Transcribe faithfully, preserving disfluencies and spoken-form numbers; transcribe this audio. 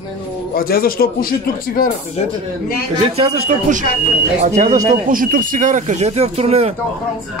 А тя защо пуши тук цигара? Кажете. Кажете тя защо пуши? А тя защо пуши тук цигара? Кажете в тролея.